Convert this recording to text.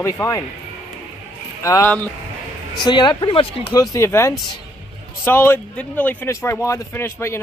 Be fine. So yeah, that pretty much concludes the event. Solid, didn't really finish where I wanted to finish, but you know.